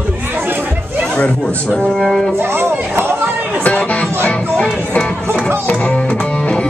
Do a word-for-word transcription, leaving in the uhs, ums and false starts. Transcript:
Red Horse, right?